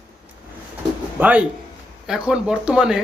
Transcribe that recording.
ভাই, এখন বর্তমানে।